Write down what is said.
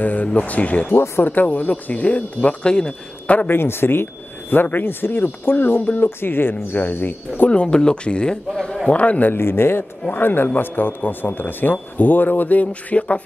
الأكسجين. توفر توا الأكسجين، تبقينا 40 سرير، ال 40 سرير كلهم بالاكسجين مجهزين، كلهم بالاكسجين، وعندنا ال lunettes وعندنا ال masque haute concentration. وهو راهو هذا مش يقع.